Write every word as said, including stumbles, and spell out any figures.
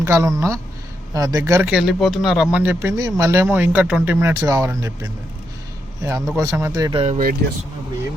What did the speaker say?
వెనకాల ఉన్నా ఆ, దగ్గరికి వెళ్ళిపోతున్నా రమ్మని చెప్పింది. మళ్ళీ ఏమో ఇంకా ట్వంటీ మినిట్స్ కావాలని చెప్పింది. అందుకోసం అయితే ఇటు వెయిట్ చేస్తున్నా. ఇప్పుడు ఏం.